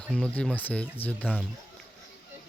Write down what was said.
নদীর মাছের যে দাম।